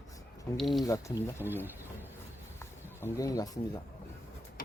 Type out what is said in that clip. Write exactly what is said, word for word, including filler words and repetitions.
전갱이 같습니다. 전갱이. 전갱이 같습니다.